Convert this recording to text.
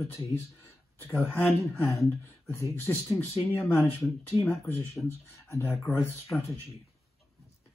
Expertise to go hand in hand with the existing senior management team acquisitions and our growth strategy.